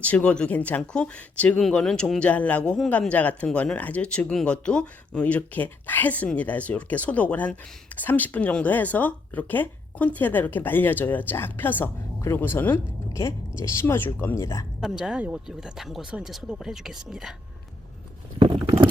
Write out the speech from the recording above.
적어도 괜찮고 적은 거는 종자하려고 홍감자 같은 거는 아주 적은 것도 이렇게 다 했습니다. 그래서 이렇게 소독을 한 30분 정도 해서 이렇게 콘티에다 이렇게 말려줘요. 쫙 펴서. 그러고서는 이렇게 이제 심어줄 겁니다. 감자 요것도 여기다 담궈서 이제 소독을 해주겠습니다.